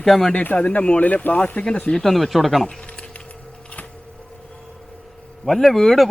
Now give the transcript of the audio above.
വേണ്ടിയിട്ട് അതിന്റെ മുകളിൽ പ്ലാസ്റ്റിക്കിന്റെ ഷീറ്റ് ഒന്ന് വെച്ച് കൊടുക്കണം. വല്ല വീട്.